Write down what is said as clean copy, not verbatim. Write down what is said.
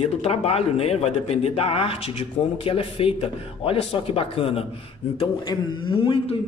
Do trabalho, né? Vai depender da arte, de como que ela é feita. Olha só que bacana. Então é muito